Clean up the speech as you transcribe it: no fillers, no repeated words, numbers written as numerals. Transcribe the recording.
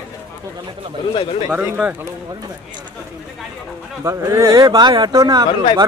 वरुण भाई, वरुण भाई। ए भाई हटो ना।